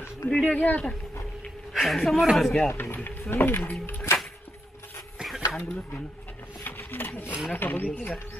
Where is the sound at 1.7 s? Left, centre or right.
Centre.